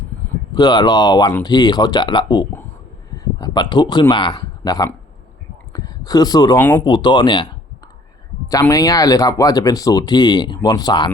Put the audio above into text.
เพื่อรอวันที่เขาจะละอุ ปะทุขึ้นมานะครับ คือสูตรของหลวงปู่โต๊ะเนี่ย จำง่ายๆเลยครับว่าจะเป็นสูตรที่มวลสาร